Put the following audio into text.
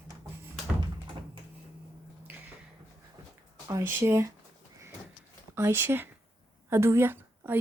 Ayşe. Ayşe. Hadi uyan.